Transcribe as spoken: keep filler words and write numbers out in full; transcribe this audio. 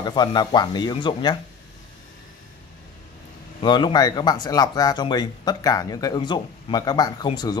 Cái phần là quản lý ứng dụng nhé. Rồi lúc này các bạn sẽ lọc ra cho mình tất cả những cái ứng dụng mà các bạn không sử dụng.